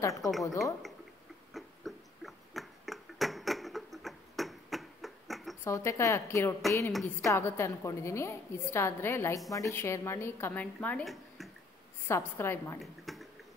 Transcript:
ತಟ್ಕೋಬೋದು. ಸೌತೆಕಾಯಿ ಅಕ್ಕಿ ರೊಟ್ಟಿ ನಿಮ್ಗೆ ಇಷ್ಟ ಆಗುತ್ತೆ ಅಂದ್ಕೊಂಡಿದ್ದೀನಿ. ಇಷ್ಟ ಆದರೆ ಲೈಕ್ ಮಾಡಿ, ಶೇರ್ ಮಾಡಿ, ಕಮೆಂಟ್ ಮಾಡಿ, ಸಬ್ಸ್ಕ್ರೈಬ್ ಮಾಡಿ.